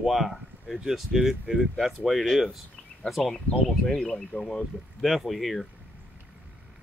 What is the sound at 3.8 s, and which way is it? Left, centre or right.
Speech, centre.